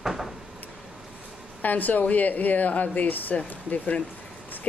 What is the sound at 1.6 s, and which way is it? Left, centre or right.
Speech, left.